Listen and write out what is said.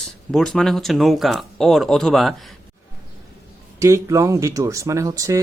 boats মানে হচ্ছে নৌকা, অর অথবা, টেক লং ডিটুরস মানে হচ্ছে